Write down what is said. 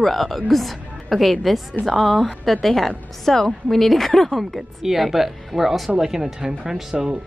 Rugs. Okay, this is all that they have. So we need to go to HomeGoods. Yeah, right? But we're also like in a time crunch, so